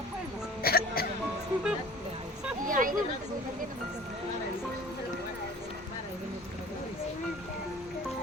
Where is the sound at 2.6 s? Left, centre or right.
Right.